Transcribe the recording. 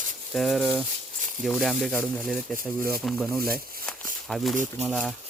तर जेवढे आंबे काढून झालेले त्याचा व्हिडिओ आपण बनवला आहे. हा व्हिडिओ तुम्हाला.